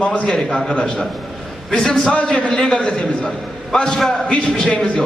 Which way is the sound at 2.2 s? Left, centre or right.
Left.